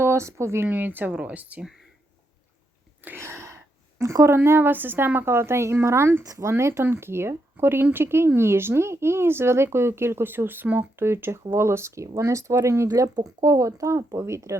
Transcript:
Сповільнюється в рості. Коренева система калатей і марант, вони тонкі, корінчики ніжні і з великою кількістю всмоктуючих волосків. Вони створені для пухкого та повітряного.